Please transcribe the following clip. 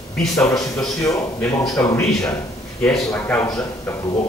Vista una situació, anem a buscar l'origen, què és la causa que provoca.